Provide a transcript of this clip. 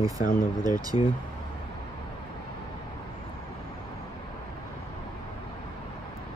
We found over there too.